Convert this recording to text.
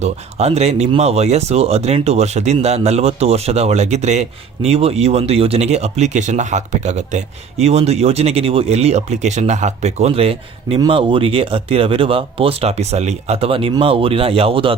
ಅಂದರೆ ನಿಮ್ಮ ವಯಸ್ಸು 18 ವರ್ಷದಿಂದ 40 ವರ್ಷದ ಒಳಗಿದ್ರೆ ನೀವು ಈ ಒಂದು ಯೋಜನೆಗೆ ಅಪ್ಲಿಕೇಶನ್ನ ಹಾಕಬೇಕಾಗತ್ತೆ. ಈ ಒಂದು ಯೋಜನೆಗೆ ನೀವು ಎಲ್ಲಿ ಅಪ್ಲಿಕೇಶನ್ನ ಹಾಕಬೇಕು ಅಂದರೆ, ನಿಮ್ಮ ಊರಿಗೆ ಹತ್ತಿರವಿರುವ ಪೋಸ್ಟ್ ಆಫೀಸಲ್ಲಿ ಅಥವಾ ನಿಮ್ಮ ಊರಿನ ಯಾವುದಾದ್ರೂ.